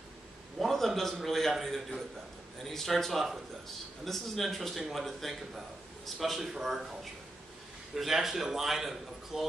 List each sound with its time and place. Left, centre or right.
0.6 s a sound: centre
1.1 s a man's voice: centre
7.9 s a man's voice: centre